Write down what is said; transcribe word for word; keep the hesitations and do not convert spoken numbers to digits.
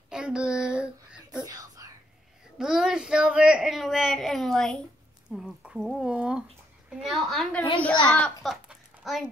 And blue, blue, silver. Blue and silver and red and white. Oh, cool. And now I'm gonna And be black. up on.